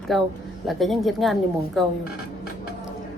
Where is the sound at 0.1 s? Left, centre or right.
Centre.